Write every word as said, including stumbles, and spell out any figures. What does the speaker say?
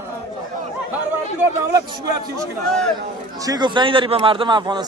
پروردگار دولتش باید تینج کنه. چی گفتنی داری به مردم افغانستان؟